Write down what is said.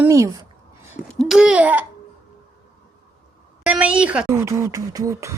Мів. Де? Не їхати. Ту-ту-ту-ту.